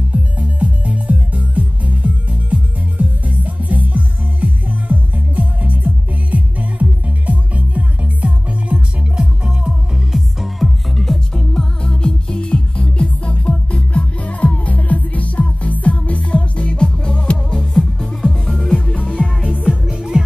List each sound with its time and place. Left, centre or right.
0.1 s music: right
9.1 s music: right
10.1 s music: centre
11.0 s music: centre
17.7 s music: centre
19.9 s music: centre